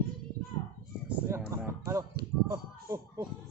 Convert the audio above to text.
สวยงามมาก ฮัลโหล